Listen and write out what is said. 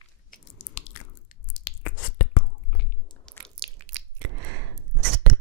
Stipple.